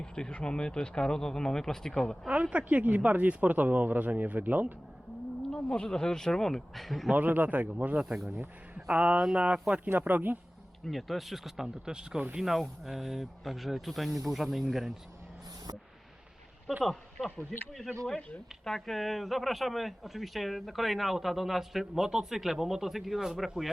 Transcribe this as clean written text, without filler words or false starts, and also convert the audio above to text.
W tych już mamy, to jest karo, to mamy plastikowe. Ale taki jakiś bardziej sportowy mam wrażenie wygląd. No może dlatego, że czerwony. Może dlatego, nie? A nakładki na progi? Nie, to jest wszystko standard, to jest wszystko oryginał, także tutaj nie było żadnej ingerencji. To co, Sławku, dziękuję, że byłeś. Tak, zapraszamy oczywiście na kolejne auta do nas, czy motocykle, bo motocykli u nas brakuje.